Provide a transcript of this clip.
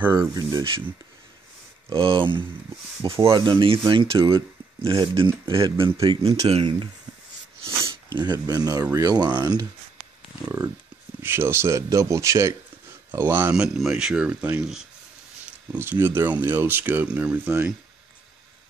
Herb condition. Before I'd done anything to it, it had been peaked and tuned. It had been realigned, or shall I say, I double checked alignment to make sure everything was good there on the O-scope and everything.